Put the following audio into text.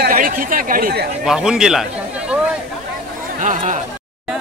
गाडी खिचा गाडी. वाहून गेला. हा हा.